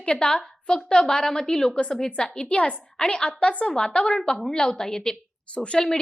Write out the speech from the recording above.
शक्यता फक्त बारामती लोकसभेचा इतिहास आणि आत्ताचं वातावरण पाहून लावता येते. सोशल.